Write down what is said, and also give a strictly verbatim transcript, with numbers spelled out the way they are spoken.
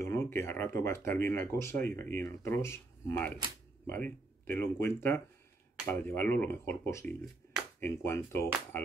¿No? Que a rato va a estar bien la cosa y, y en otros mal, ¿vale? Tenlo en cuenta para llevarlo lo mejor posible. En cuanto a